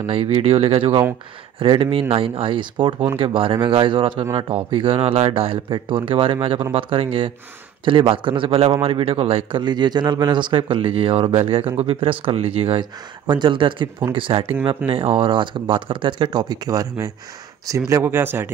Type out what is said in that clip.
नई वीडियो लेकर चुका हूँ Redmi 9i sport phone के बारे में गाइस। और आज का हमारा टॉपिक होने वाला है dial pad tone के बारे में आज अपन बात करेंगे। चलिए बात करने से पहले आप हमारी वीडियो को लाइक कर लीजिए, चैनल पर सब्सक्राइब कर लीजिए और बेल के आइकन को भी प्रेस कर लीजिए गाइस। अपन चलते हैं आज की फ़ोन की सेटिंग में अपने और आज बात करते हैं आज के टॉपिक के बारे में। सिंपली आपको क्या सेटिंग।